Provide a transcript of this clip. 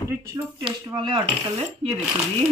Rich look test वाले article है। ये देखो जी, ये।